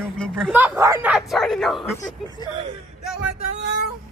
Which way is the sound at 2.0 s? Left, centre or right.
Centre.